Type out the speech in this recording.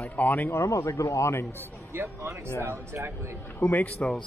Like awning, or almost like little awnings. Yep, awning style, exactly. Who makes those?